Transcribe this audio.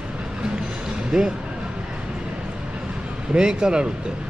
で、銘菓ラルテ。